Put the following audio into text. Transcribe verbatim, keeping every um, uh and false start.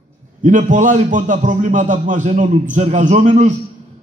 Είναι πολλά λοιπόν τα προβλήματα που μας ενώνουν τους εργαζόμενους.